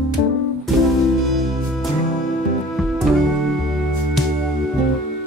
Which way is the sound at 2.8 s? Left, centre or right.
Centre.